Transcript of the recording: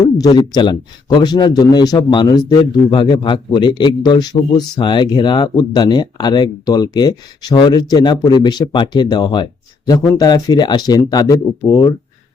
জরিপ চালান। গবেষণার জন্য এসব মানুষদের দুভাগে ভাগ করে একদল সবুজ ছায়া ঘেরা উদ্যানে, আরেক দলকে শহরের চেনা পরিবেশে পাঠিয়ে দেওয়া হয়। যখন তারা ফিরে আসেন, তাদের উপর।